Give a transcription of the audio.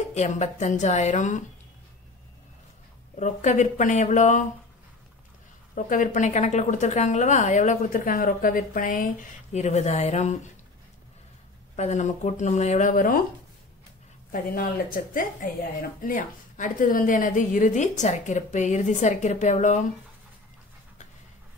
85,000. ரொக்க விற்பனை எவ்வளோ? ரொக்க விற்பனை கணக்கில் கொடுத்துருக்காங்களவா? எவ்வளோ கொடுத்துருக்காங்க ரொக்க விற்பனை? 20,000. இப்போ அதை நம்ம கூட்டினோம்னா எவ்வளோ வரும்? 14,05,000 இல்லையா? அடுத்தது வந்து என்னது? இறுதி சரக்கிருப்பு. இறுதி சரக்கிருப்பு எவ்வளோ?